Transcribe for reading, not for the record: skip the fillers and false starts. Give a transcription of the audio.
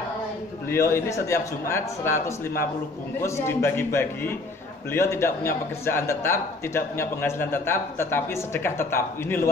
Beliau ini setiap Jumat 150 bungkus dibagi-bagi. Beliau tidak punya pekerjaan tetap, tidak punya penghasilan tetap, tetapi sedekah tetap. Ini luar.